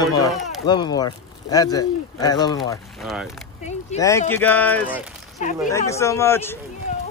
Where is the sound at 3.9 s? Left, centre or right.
Left.